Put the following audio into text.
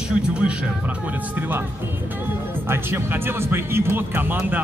Чуть выше проходит стрела, а чем хотелось бы. И вот команда.